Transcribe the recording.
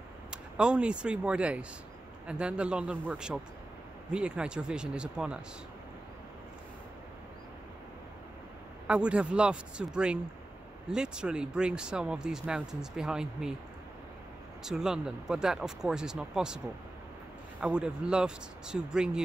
Only 3 more days, and then the London workshop, Reignite Your Vision, is upon us. I would have loved to literally bring some of these mountains behind me to London, but that of course is not possible. I would have loved to bring you